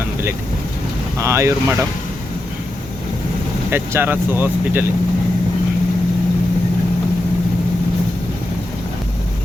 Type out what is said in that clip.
മുമ്പിലേക്ക് Ayurmadam HRS hospital.